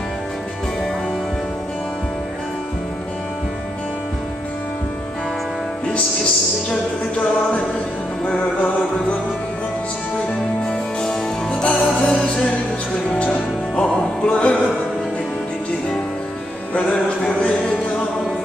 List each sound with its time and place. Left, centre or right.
8.3 s music: centre
10.6 s music: centre
13.2 s music: centre
16.7 s music: left